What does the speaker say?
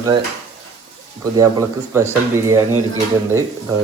പുതിയാപ്പിളക്ക് special biryani ഒരുക്കിയിട്ടുണ്ട്.